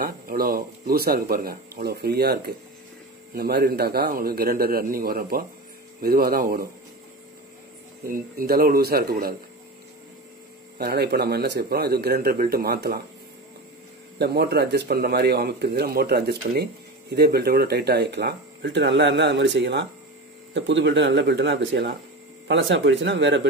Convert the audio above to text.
எவ்வளோ லூஸாக இருக்குது பாருங்கள், அவ்வளோ ஃப்ரீயாக இருக்குது. இந்த மாதிரி இருந்தாக்கா உங்களுக்கு கிரைண்டர் ரன்னிங் வர்றப்போ மெதுவாக தான் ஓடும். இந்த அளவு லூஸாக இருக்கக்கூடாது. அதனால் இப்போ நம்ம என்ன செய்ய போகிறோம், இது கிரைண்டர் பெல்ட்டு மாற்றலாம். இல்லை மோட்டர் அட்ஜஸ்ட் பண்ணுற மாதிரி அமைப்பு இருந்ததுன்னா மோட்டர் அட்ஜஸ்ட் பண்ணி இதே பெல்ட்டை கூட டைட்டாக ஆகிக்கலாம். பெல்ட்டு நல்லா இருந்தால் அது மாதிரி செய்யலாம். இல்லை புது பெல்ட்டு நல்ல பெல்ட்டுனா அப்படி செய்யலாம். பழசாக போயிடுச்சுன்னா வேறு.